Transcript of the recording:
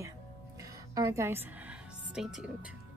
Alright guys, stay tuned.